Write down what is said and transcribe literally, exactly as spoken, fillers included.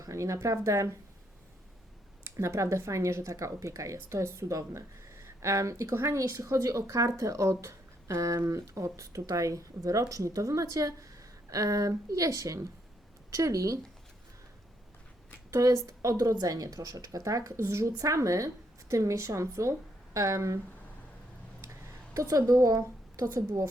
Kochani. Naprawdę, naprawdę fajnie, że taka opieka jest. To jest cudowne. Um, I kochani, jeśli chodzi o kartę od, um, od tutaj wyroczni, to Wy macie um, jesień, czyli to jest odrodzenie troszeczkę, tak? Zrzucamy w tym miesiącu um, to, co było, to, co było.